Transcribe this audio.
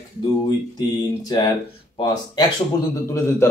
2 3 4 5 100 পর্যন্ত তুলে যদি তারা।